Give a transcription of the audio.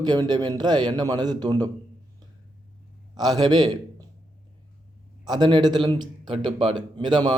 வேண்டும் என்ற எண்ணமானது தோன்றும். ஆகவே அதனிடத்திலும் கட்டுப்பாடு, மிதமான.